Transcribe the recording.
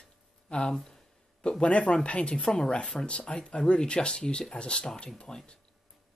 But whenever I'm painting from a reference, I really just use it as a starting point.